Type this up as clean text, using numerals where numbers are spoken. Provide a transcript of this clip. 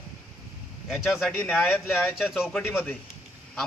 याच्यासाठी न्यायालयाच्या चौकटीमध्ये.